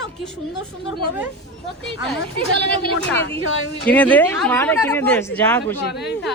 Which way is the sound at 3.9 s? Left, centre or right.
Centre.